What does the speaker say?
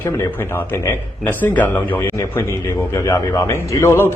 ဖြစ်မနေဖွင့်ထားတဲ့နှစ်ဆင့်ခံလုံခြုံရေးနဲ့ဖွင့်နည်းလေးကိုပြောပြပေးပါမယ်။ဒီလိုလုပ်။